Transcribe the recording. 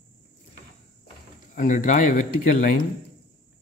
And draw a vertical line.